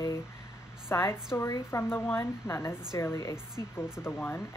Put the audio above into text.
A side story from the one, not necessarily a sequel to the one.